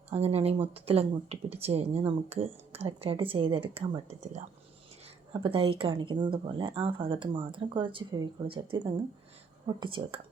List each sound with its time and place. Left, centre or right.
0.1 s speech: right